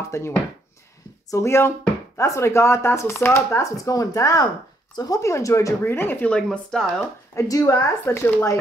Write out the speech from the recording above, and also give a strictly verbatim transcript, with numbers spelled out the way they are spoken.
Than you were. So Leo, that's what I got. That's what's up. That's what's going down. So I hope you enjoyed your reading. If you like my style, I do ask that you like.